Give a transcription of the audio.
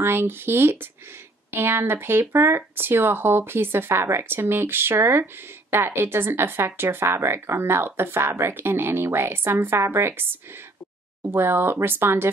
Applying heat and the paper to a whole piece of fabric to make sure that it doesn't affect your fabric or melt the fabric in any way. Some fabrics will respond